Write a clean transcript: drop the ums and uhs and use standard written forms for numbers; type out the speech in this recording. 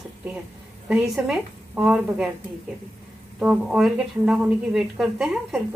सकती है, दही समेत और बगैर दही के भी। तो अब ऑयल के ठंडा होने की वेट करते हैं, फिर।